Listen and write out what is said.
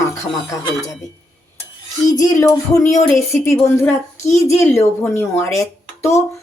মাখা মাখা হয়ে যাবে। কি যে লোভনীয় রেসিপি বন্ধুরা, কি যে লোভনীয়! আর এত